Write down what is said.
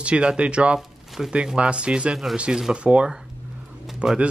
Tee that they dropped, I think, last season or the season before. But this